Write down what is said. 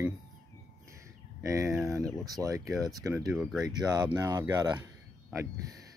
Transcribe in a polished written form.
And it looks like it's going to do a great job. Now I've got I